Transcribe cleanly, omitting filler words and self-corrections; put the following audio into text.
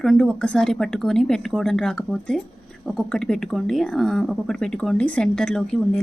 రెండు ఒక్కసారి పట్టుకొని పెట్టుకోవడం రాకపోతే ఒక్కొక్కటి పెట్టుకోండి, ఒక్కొక్కటి పెట్టుకోండి. సెంటర్లోకి ఉండే.